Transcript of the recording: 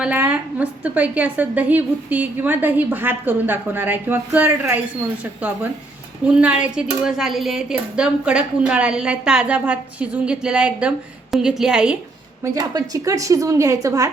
मला मस्तपैकी असं दही भुत्ती किंवा दही भात करून दाखवणार आहे किंवा कर्ड राईस म्हणू शकतो आपण. उन्हाळ्याचे दिवस आलेले आहेत, एकदम कडक उन्हाळा आलेला आहे. ताजा भात शिजवून घेतलेला आहे, एकदम घेतली आई, म्हणजे आपण चिकट शिजवून घ्यायचं भात.